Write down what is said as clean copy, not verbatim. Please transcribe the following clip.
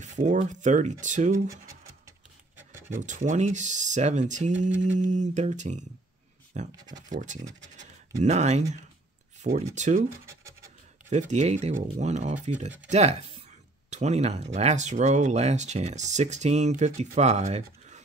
4, 32, no 20, 17, 13. No, 14. 9, 42, 58. They were one off you to death. 29. Last row, last chance. 16, 55.